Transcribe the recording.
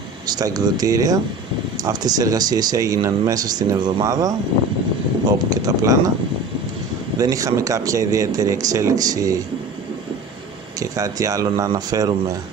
Στα εκδοτήρια. Αυτές οι εργασίες έγιναν μέσα στην εβδομάδα, όπου και τα πλάνα. Δεν είχαμε κάποια ιδιαίτερη εξέλιξη και κάτι άλλο να αναφέρουμε.